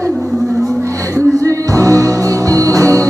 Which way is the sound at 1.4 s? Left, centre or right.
Right.